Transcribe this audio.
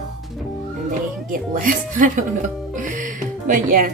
And they get less. I don't know. But yeah.